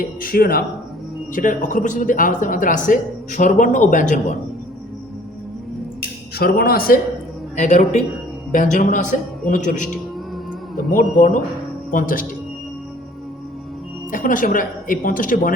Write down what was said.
শিরোনাম, সেটা অক্ষর পরিচিতির মধ্যে আমাদের আছে স্বরবর্ণ ও ব্যঞ্জনবর্ণ। স্বরবর্ণ আছে 11টি, ব্যঞ্জনবর্ণ আছে 39টি, তো মোট বর্ণ 50টি। এখন আসি আমরা এই 50টি বর্ণের।